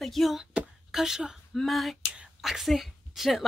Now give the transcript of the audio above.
You, 'cause you're my oxygen.